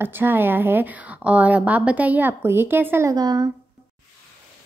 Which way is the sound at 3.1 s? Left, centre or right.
Right.